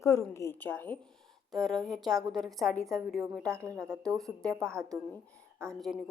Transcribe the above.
करून घ्यायची आहे. तर ह्याच्या अगोदर साडीचा व्हिडिओ मी टाकलेला होता, तो सुद्धा पहा तुम्ही, आणि जेणेकरून.